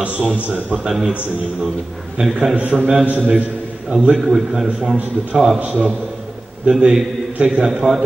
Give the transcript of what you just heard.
Солнце потомиться немного. And it kind of ferments and a liquid kind of forms at the top. So then they take that pot.